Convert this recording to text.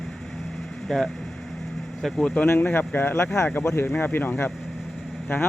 ก็สกูตตัวหนึ่งนะครับก็ราคาก็บ่ถึงนะครับพี่น้องครับ ถ้า